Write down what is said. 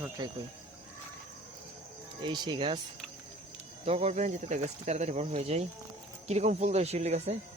Try করি। এই সেই গাছ, দোয়া করবেন যাতে গাছটি তাড়াতাড়ি বড় হয়ে যায়। কীরকম ফুল ধরে শিউলি গাছে।